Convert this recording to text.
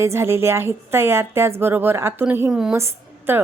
झालेले आहेत तयार, त्याचबरोबर आतूनही मस्त.